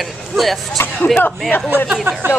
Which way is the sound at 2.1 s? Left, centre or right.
Right.